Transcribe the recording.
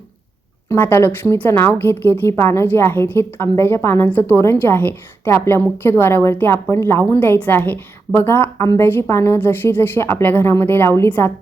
माता लक्ष्मीचं नाव घेत घेत ही पानं जी आहेत, हे आंब्याच्या पानांचं तोरण जे आहे ते आपल्या मुख्यद्वारावरती आपण लावून द्यायचं आहे. बघा, आंब्याची पानं जशी जशी आपल्या घरामध्ये लावली जात.